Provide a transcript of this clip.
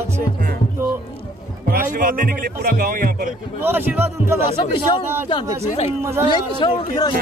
तो और आशीर्वाद देने के लिए पूरा गांव यहाँ पर। वो आशीर्वाद उनका वैसे भी साथ है, आज वैसे ही मजा आ रहा है।